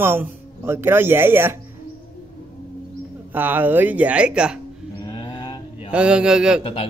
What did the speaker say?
Không? Rồi cái đó dễ vậy? Ờ, dễ kìa. À, từ từ.